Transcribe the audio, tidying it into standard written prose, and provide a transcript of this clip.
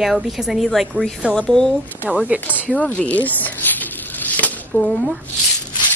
Because I need like refillable. Now we'll get two of these. Boom.